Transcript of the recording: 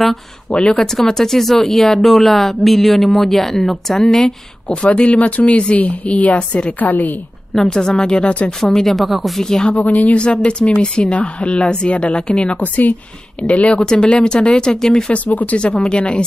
Walio katika matatizo ya dola bilioni 1.4 kufadhili matumizi ya serikali. Na mtazamaji wa Dar24 Media, mpaka kufikia hapo kwenye news update, mimi sina la ziada, lakini nakusihi endelea kutembelea mitandao yetu ya kijamii Facebook, Twitter pamoja na